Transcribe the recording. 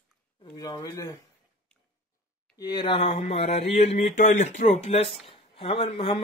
रुक जाओ पहले। ये रहा हमारा Realme 12 Pro Plus। हम।